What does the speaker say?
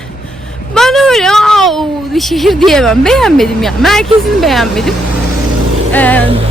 Ben öyle bir şehir diyemem. Beğenmedim ya. Merkezini beğenmedim.